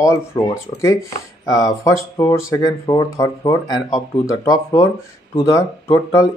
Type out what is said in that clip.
All floors. Okay, first floor, second floor, third floor, and up to the top floor, to the total.